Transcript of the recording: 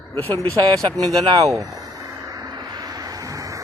Luzon, Visayas at Mindanao.